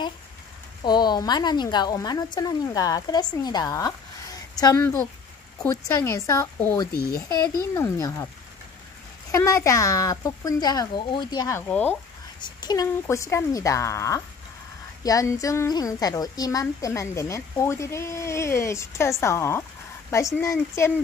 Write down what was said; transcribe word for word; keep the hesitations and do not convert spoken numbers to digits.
오만 원인가 오만 오천 원인가 그렇습니다. 전북 고창에서 오디 해리농협, 해마다 복분자하고 오디하고 시키는 곳이랍니다. 연중 행사로 이맘때만 되면 오디를 시켜서 맛있는 잼.